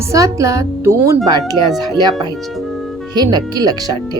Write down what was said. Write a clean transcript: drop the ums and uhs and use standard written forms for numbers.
दिवसातला 2 बाटल्या झाल्या पाहिजे हे नक्की लक्षात ठेवा.